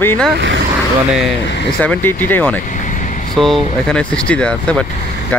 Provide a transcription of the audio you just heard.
না, মানে 70-80টাই অনেক। সো এখানে 60 দেওয়া আছে, বাট।